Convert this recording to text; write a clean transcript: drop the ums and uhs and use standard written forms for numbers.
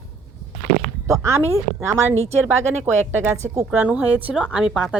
তো আমি আমার নিচের বাগানে কয়েকটা গাছে কুকড়ানো হয়েছিল, আমি পাতা।